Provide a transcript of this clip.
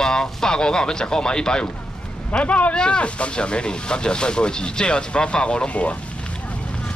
啊，150敢有欲食看觅150。来150。谢谢，感谢美女，感谢帅哥的支持，最后一包150拢无啊。